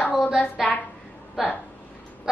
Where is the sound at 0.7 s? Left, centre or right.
Left.